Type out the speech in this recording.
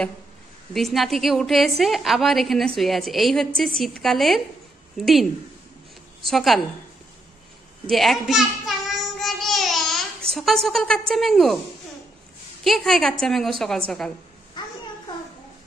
বিছনা থেকে উঠে এসে আবার এখানে শুয়ে আছে। এই হচ্ছে শীতকালের দিন, সকাল, যে এক সকাল সকাল কাঁচা ম্যাঙ্গো। কে খায় কাঁচা ম্যাঙ্গো সকাল সকাল?